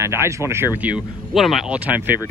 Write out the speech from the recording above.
And I just want to share with you one of my all-time favorite